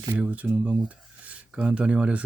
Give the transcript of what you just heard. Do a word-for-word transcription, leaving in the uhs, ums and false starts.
해주는 방법. 간단히 말해서.